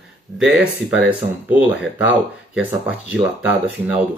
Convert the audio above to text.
Desce para essa ampola retal, que é essa parte dilatada final do